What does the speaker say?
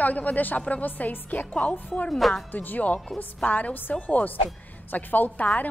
Que eu vou deixar para vocês, que é qual o formato de óculos para o seu rosto. Só que faltaram